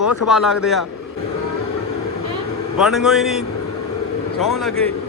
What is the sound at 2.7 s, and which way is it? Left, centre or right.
Speech, centre.